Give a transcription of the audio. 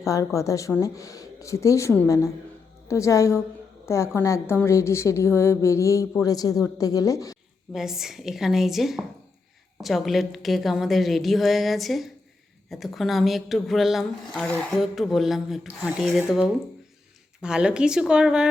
কার কথা শোনে, কিছুতেই শুনবে না। তো যাই হোক, তো এখন একদম রেডি সেডি হয়ে বেরিয়েই পড়েছে ধরতে গেলে। ব্যাস, এখানে এই যে চকলেট কেক আমাদের রেডি হয়ে গেছে। এতক্ষণ আমি একটু ঘোরালাম আর ওকেও একটু বললাম একটু ফাটিয়ে দে তো বাবু, ভালো কিছু করবার।